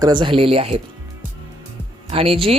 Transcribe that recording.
झालेली आहेत आणि जी.